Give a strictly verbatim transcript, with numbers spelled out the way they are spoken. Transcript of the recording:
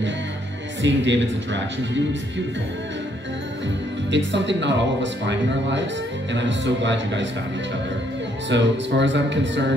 Seeing David's interactions with you, it was beautiful. It's something not all of us find in our lives, and I'm so glad you guys found each other. So as far as I'm concerned,